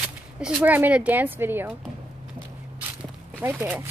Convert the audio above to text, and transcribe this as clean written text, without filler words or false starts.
This is where I made a dance video. Right there.